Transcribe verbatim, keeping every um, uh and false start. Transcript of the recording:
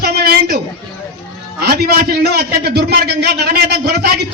ఆదివాసులను అత్యంత దుర్మార్గంగా నరమేధం కొనసాగిస్తూ.